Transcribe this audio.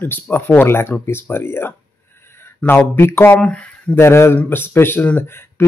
It's 4 lakh rupees per year. Now BCom, there are special.